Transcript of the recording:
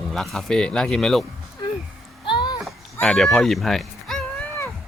รักคาเฟ่น่ากินไหมลูก อ่ะเดี๋ยวพ่อหยิบให้